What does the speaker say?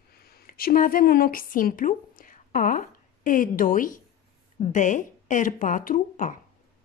Și mai avem un ochi simplu, A, E2, B, R4, A.